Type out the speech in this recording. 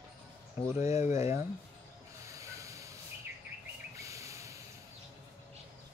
हो रहा है व्यायाम।